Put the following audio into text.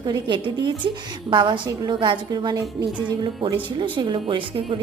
করে কেটে দিয়েছি। বাবা সেগুলো গাছগুলো মানে নিচে যেগুলো পড়েছিল সেগুলো পরিষ্কার করে।